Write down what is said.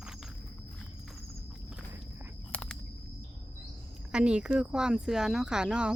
อันนี้คือความเชื่อเนาะค่ะเนาะ